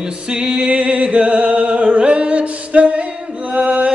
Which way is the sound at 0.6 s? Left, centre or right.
Right.